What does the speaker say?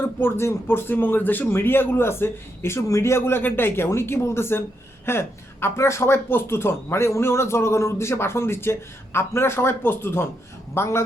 পশ্চিমবঙ্গের যেসব মিডিয়াগুলো আছে, এসব মিডিয়াগুলোকে ডাইকা উনি কি বলতেছেন, হ্যাঁ আপনারা সবাই প্রস্তুত হন, মানে উনি ওনার জনগণের উদ্দেশ্যে ভাষণ দিচ্ছে, আপনারা সবাই প্রস্তুত হন, বাংলাদেশ।